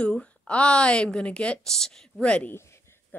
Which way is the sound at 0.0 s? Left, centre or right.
Centre.